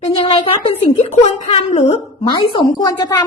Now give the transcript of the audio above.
เป็นอย่างไรคะ เป็นสิ่งที่ควรทำหรือไม่สมควรจะทำ